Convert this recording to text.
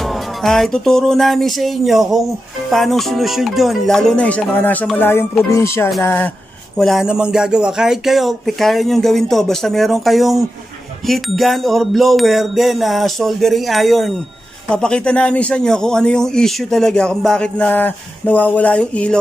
Ituturo namin sa inyo kung paano solusyon doon, lalo na sa mga nasa malayong probinsya na wala namang gagawa. Kahit kayo, kaya nyo gawin to, basta meron kayong heat gun or blower, then soldering iron. Papakita namin sa inyo kung ano yung issue talaga, kung bakit na nawawala yung ilaw.